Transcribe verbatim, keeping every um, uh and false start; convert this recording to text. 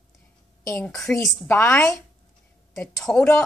increased by the total.